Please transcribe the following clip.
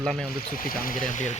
எல்லாமே வந்து சுற்றி காமிக்கிறேன் எப்படி இருக்கு.